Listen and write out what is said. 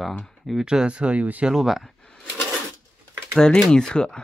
啊，因为这侧有线路板，在另一侧。